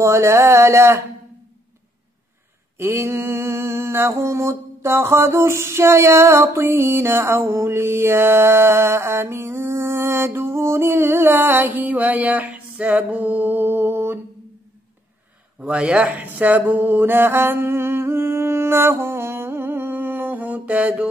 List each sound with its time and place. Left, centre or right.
0.0 s speech: right
2.8 s a sound: right
15.6 s a man's voice: right
16.3 s mantra: right